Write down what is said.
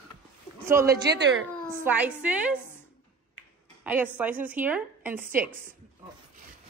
So legit, they're slices. I guess slices here and sticks.